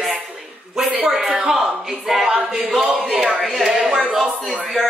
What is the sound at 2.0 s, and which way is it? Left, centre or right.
Speech, centre.